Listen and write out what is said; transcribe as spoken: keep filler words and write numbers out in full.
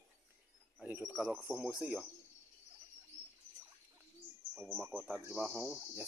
A gente, outro casal que formou isso aí, ó. Pombo macotado de marrom e a